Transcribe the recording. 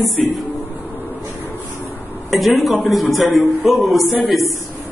Engineering companies will tell you, oh, we will service.